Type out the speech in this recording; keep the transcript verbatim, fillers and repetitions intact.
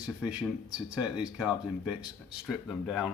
Sufficient to take these carbs in bits, strip them down.